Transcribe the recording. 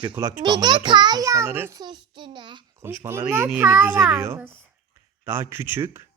Ve kulak tüpü Bir de ameliyat oldu kar konuşmaları. yağmış üstüne. Üstüne Konuşmaları yeni yeni kar düzeliyor. yağmış. Daha küçük.